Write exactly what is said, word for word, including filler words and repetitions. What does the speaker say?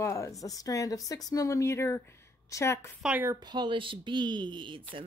Was a strand of six millimeter Czech fire polish beads, and